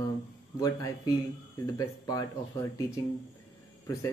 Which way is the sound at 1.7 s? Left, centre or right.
Centre.